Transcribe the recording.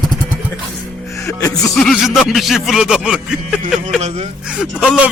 Egzozun ucundan bir şey fırladı amına koyayım. Ne fırladı? Vallahi.